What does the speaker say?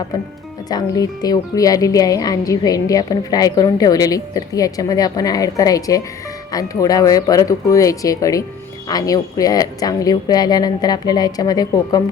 आपण चांगली ते उकळी आलेली आहे आणि जी भेंडी आपण फ्राय करून ठेवलेली तर ती याच्यामध्ये आपण ॲड करायची आहे आणि थोडा वेळ परत उकळू द्यायची आहे कढी. आणि चांगली उकळी आल्यानंतर आपल्याला याच्यामध्ये कोकम.